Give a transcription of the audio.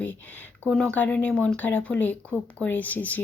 কোনো কারণে মন খারাপ হলে খুব করে শ্রী শ্রী।